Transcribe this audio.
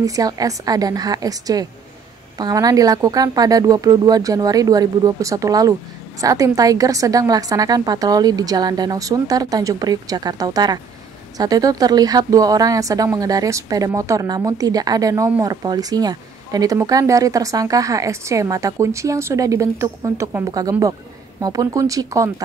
Inisial SA dan HSC. Pengamanan dilakukan pada 22 Januari 2021 lalu, saat tim Tiger sedang melaksanakan patroli di Jalan Danau Sunter, Tanjung Priok, Jakarta Utara. Saat itu terlihat dua orang yang sedang mengendarai sepeda motor namun tidak ada nomor polisinya, dan ditemukan dari tersangka HSC mata kunci yang sudah dibentuk untuk membuka gembok, maupun kunci kontak.